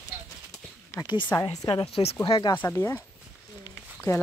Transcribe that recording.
Aqui sai arriscado a pessoa escorregar, sabia? Porque ela